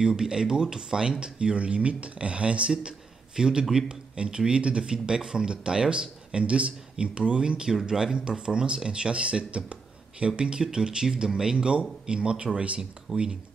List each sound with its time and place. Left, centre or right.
0.0 s a man's voice: right
4.5 s speech: right
11.5 s speech: right